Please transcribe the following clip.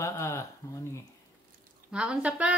Paa, mo ni. Ngaon sa pa.